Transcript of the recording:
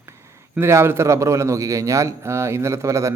ഇന്ന് രാവിലത്തെ റബ്ബർ വില നോക്കിക്കഴിഞ്ഞാൽ ഇന്നലത്തെ വില തന്നെ.